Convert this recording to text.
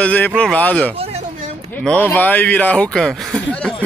É reprovado. Não vai virar Rocam.